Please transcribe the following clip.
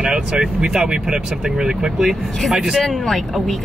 Out, so we thought we'd put up something really quickly. Because it's been like a week.